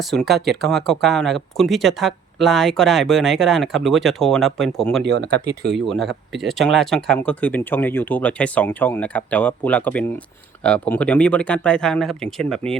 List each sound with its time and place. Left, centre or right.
0.0 s speech: centre
0.3 s speech: right
0.7 s speech: centre
5.0 s speech: right
5.7 s speech: centre